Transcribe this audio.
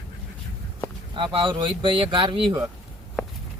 આ પાવ રોહિતભાઈ એ ગારવી હો.